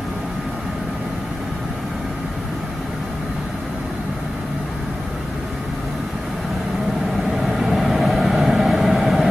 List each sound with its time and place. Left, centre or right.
7.4 s vehicle: centre